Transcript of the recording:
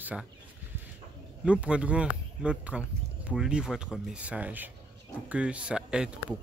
Ça. Nous prendrons notre temps pour lire votre message, pour que ça aide beaucoup.